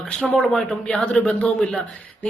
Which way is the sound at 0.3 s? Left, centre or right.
Centre.